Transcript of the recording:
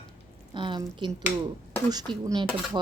কিন্তু পুষ্টিগুণে এটা।